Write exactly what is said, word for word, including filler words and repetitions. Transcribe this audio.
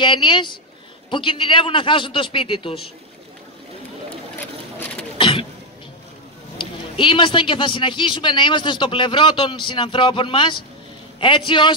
Οικογένειες που κινδυνεύουν να χάσουν το σπίτι τους. Ήμασταν και θα συνεχίσουμε να είμαστε στο πλευρό των συνανθρώπων μας, έτσι ώστε